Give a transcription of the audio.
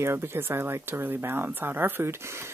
Because I like to really balance out our food.